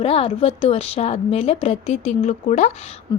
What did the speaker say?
60 ವರ್ಷ ಆದಮೇಲೆ ಪ್ರತಿ ತಿಂಗಳು ಕೂಡ.